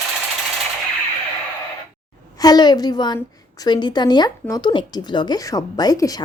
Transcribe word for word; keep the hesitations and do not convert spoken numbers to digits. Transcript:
Hello everyone, trendy তানিয়ার নতুন একটি ব্লগে সবাইকে স্বাগত।